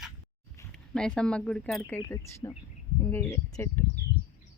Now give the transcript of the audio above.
మైసమ్మ గుడి కాడికి అయితే వచ్చినాం. ఇంకా ఇదే చెట్టు.